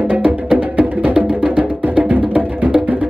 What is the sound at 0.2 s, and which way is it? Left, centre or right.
Music, right.